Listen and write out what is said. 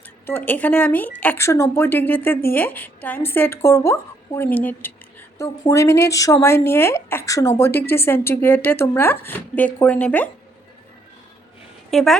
তো এখানে আমি 190 ডিগ্রিতে দিয়ে টাইম সেট করব 20 মিনিট। তো 20 মিনিট সময় নিয়ে 190 ডিগ্রি সেন্টিগ্রেডে তোমরা বেক করে নেবে। এবার।